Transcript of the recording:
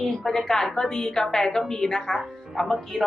บรรยากาศก็ดีกาแฟก็มีนะคะแต่เมื่อกี้เรา